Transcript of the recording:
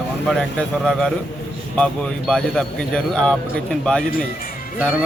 వనమాడి వెంకటేశ్వరరావు గారు మాకు ఈ బాధ్యత అప్పగించారు. ఆ అప్పగించిన బాధ్యతని